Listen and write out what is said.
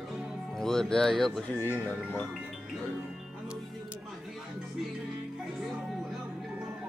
We'll die up, but you eating nothing more.